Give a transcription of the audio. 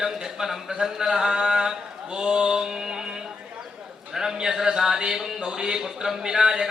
జన్మనం ప్రసన్నరః. ఓం ప్రణమ్య సరసా దేవం గౌరీపుత్రం వినాయక.